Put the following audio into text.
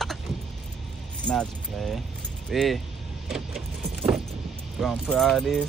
Not to play. Yeah. Gonna put all this.